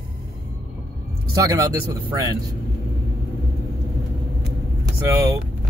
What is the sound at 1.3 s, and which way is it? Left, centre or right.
Speech, centre.